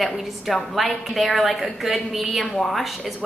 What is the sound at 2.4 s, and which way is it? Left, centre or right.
Speech, centre.